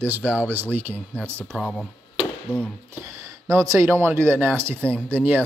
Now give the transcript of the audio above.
This valve is leaking. That's the problem. Boom. Now let's say you don't want to do that nasty thing. Then yes,